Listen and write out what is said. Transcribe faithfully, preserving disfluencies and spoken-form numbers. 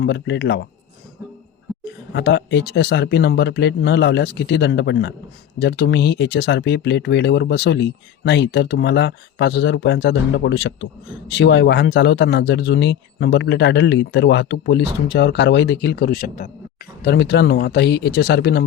Number plate लावा. आता H S R P number plate न लावल्यास किती दंड पडणार? जर तुम्ही ही H S R P plate वेळेवर बसवली नाही तर तुम्हाला पाच हजार रुपयांचा दंड पडू शकतो. शिवाय वाहन चालवताना जर जुनी नंबर प्लेट आढळली तर वाहतूक पोलीस तुमच्यावर कारवाई देखील करू शकतात. तर मित्रांनो, आता ही H S R P number.